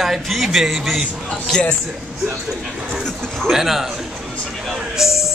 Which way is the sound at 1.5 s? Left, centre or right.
Centre.